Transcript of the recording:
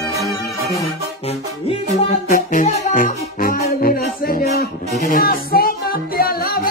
Y cuando te haga alguna seña, asómate a la